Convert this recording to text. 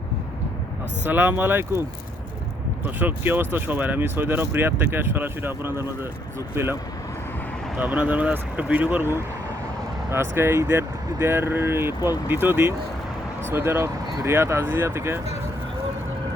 আসসালামু আলাইকুম দর্শক, কী অবস্থা সবাই? আমি সৌদি আরব রিয়াদ থেকে সরাসরি আপনাদের মাঝে যুক্ত হইলাম। তো আপনাদের মাঝে আজকে একটা ভিডিও করবো। আজকে ঈদের দ্বিতীয় দিন সৌদি আরব রিয়াদ আজিজা থেকে।